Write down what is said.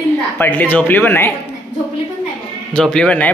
पडली, झोपली पण नाही. झोपली पण नाही. झोपली पण नाही.